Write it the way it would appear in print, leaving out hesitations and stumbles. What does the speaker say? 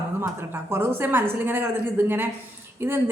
മാത്രം കേട്ടോ. കുറേ ദിവസം മനസ്സിലിങ്ങനെ കിടന്നിട്ട് ഇതിങ്ങനെ.